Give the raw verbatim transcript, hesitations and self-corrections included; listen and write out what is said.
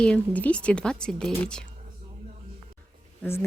двісті двадцять дев'ять.